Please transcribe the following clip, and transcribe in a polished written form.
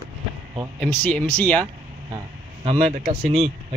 Oh, MC MC ya. Ha, nama dekat sini.